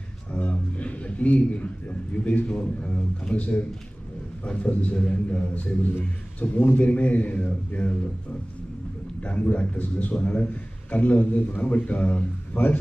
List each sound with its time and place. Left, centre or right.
0.3 s a sound: left
2.1 s a man's voice: left
9.2 s a man's voice: left